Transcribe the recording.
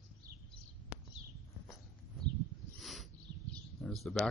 There's the back.